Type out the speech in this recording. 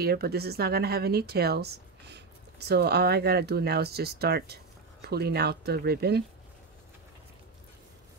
Here, but this is not gonna have any tails. So all I gotta do now is just start pulling out the ribbon.